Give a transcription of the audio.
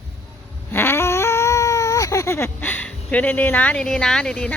ถือดีๆนะ ดีๆนะ ดีๆนะ